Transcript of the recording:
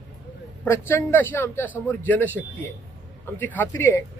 प्रचंड अशी आमच्या समोर जनशक्ती आहे. आमची खात्री आहे.